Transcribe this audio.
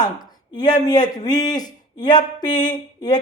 MH 20 FP.